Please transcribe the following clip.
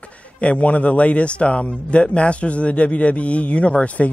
And one of the latest Masters of the WWE Universe figures.